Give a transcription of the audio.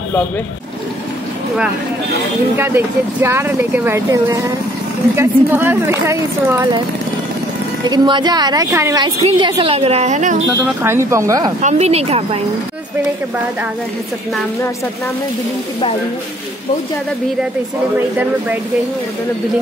Blog में। वाह, इनका देखिए जार लेके बैठे हुए हैं, इनका स्मॉल मेरा ही स्मॉल है, लेकिन मजा आ रहा है खाने में, आइसक्रीम जैसा लग रहा है ना। उतना तो मैं खा नहीं पाऊंगा, हम भी नहीं खा पाएंगे। जूस पीने के बाद आ गए हैं सतनाम में, और सतनाम में बिलिंग की बारी है, बहुत ज़्यादा भीड़ है तो इसीलिए मैं इधर में बैठ गई हूँ, वो दोनों बिलिंग।